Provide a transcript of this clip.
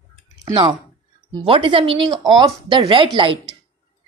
Now, what is the meaning of the red light?